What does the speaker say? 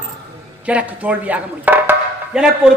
எனக்கு தோல்வியாக முடியும். எனக்கு ஒரு